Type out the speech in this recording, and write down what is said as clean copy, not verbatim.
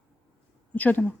Ну, що там?